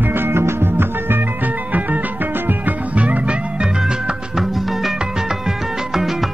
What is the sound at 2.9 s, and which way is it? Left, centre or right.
Music, right.